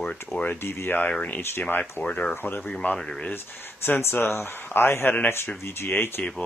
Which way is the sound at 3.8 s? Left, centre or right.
Left.